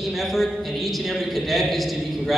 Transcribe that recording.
Team effort, and each and every cadet is to be congratulated.